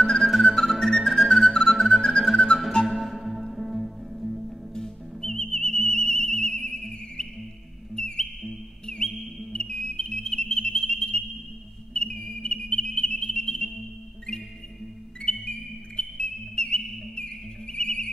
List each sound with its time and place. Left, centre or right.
0.0 s music: centre
2.9 s music: centre
4.8 s music: centre
9.5 s whistle: centre
15.3 s music: left
16.0 s whistle: left